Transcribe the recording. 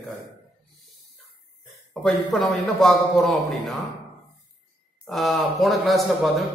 இருக்காது. அப்போ இப்போ நம்ம என்ன பார்க்க போகிறோம் அப்படின்னா, போன கிளாஸில் பார்த்தோம்.